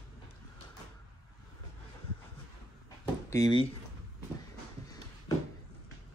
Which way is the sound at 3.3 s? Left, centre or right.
Centre.